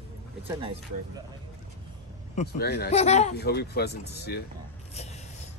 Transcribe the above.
It's a nice present. It's very nice. He'll be pleasant to see it.